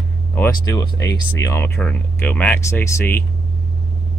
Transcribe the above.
Now let's do it with AC on. We'll turn go max AC.